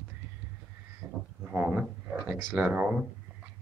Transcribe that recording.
En hane, XLR-hane.